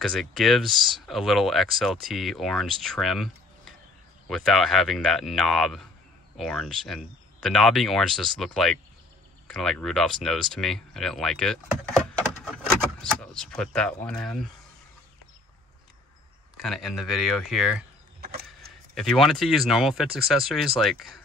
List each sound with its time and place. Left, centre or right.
0.0 s speech: centre
16.6 s speech: centre
18.2 s vehicle: right
18.9 s speech: centre